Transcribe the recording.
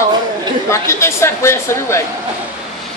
Aqui tem sequência, viu, velho?